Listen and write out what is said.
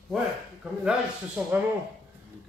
Ouais, comme là, ils se sont vraiment.